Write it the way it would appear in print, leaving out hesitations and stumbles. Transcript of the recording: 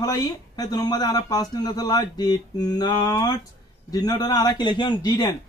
félaiyi, hétunor mazé añára past tense tolla did not, did not ore añára ki lekíyum? Didn't.